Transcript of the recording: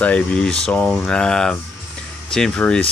Debut song, Temporary.